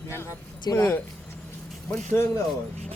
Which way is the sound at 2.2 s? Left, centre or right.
Left.